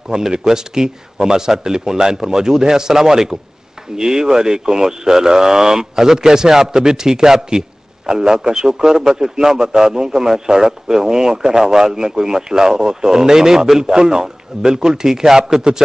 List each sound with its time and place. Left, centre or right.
0.3 s speech: right